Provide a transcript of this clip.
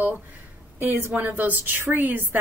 Is one of those trees.